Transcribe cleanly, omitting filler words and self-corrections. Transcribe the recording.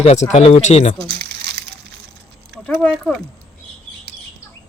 ঠিক আছে, তাহলে উঠিয়ে নাও। ওঠাবো এখন।